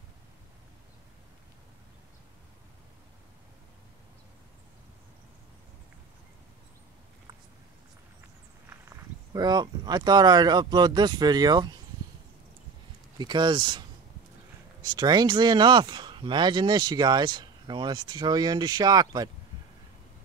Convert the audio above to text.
Well, I thought I'd upload this video because, strangely enough, imagine this, you guys. I don't want to throw you into shock, but